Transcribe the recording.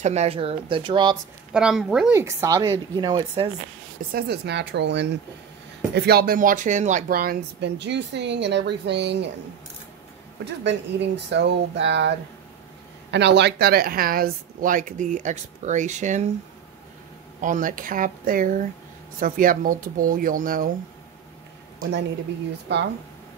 To measure the drops. But I'm really excited. You know, it says it's natural, and if y'all been watching, like Brian's been juicing and everything, and we've just been eating so bad. And I like that it has like the expiration on the cap there. So if you have multiple, you'll know when they need to be used by.